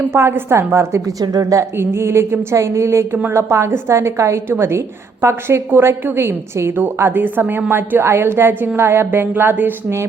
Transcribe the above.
പാകിസ്ഥാൻ വർദ്ധിപ്പിച്ചിട്ടുണ്ട്. ഇന്ത്യയിലേക്കും ചൈനയിലേക്കുമുള്ള പാകിസ്ഥാന്റെ കയറ്റുമതി പക്ഷേ കുറയ്ക്കുകയും ചെയ്തു. അതേസമയം മറ്റു അയൽ രാജ്യങ്ങളായ ബംഗ്ലാദേശ്,